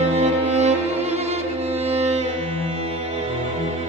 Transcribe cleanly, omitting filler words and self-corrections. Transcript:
(no speech)